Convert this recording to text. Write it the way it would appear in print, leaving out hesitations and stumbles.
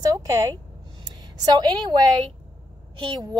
Okay. So anyway, he